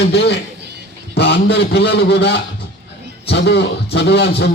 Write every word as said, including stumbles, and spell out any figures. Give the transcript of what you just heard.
అంటే అందరి పిల్లలు కూడా చదువు చదవాల్సి.